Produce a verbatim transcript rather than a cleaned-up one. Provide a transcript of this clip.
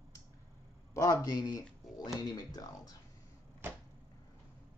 Bob Gainey, Lanny McDonald.